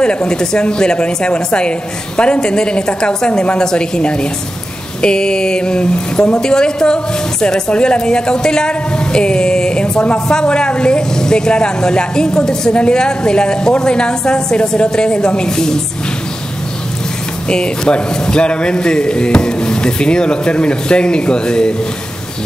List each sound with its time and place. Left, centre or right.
0.0 s a woman's voice: centre
17.5 s a woman's voice: centre